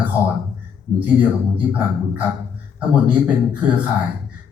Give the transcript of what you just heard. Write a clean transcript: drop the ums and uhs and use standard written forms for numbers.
คร อยู่ที่เดียวกับมูลที่พลังบุญครับ ทั้งหมดนี้เป็นเครือข่าย